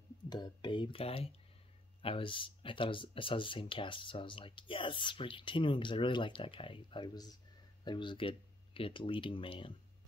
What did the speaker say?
The Babe guy. I saw the same cast, so I was like, yes, we're continuing, because I really liked that guy. I thought he was a good leading man.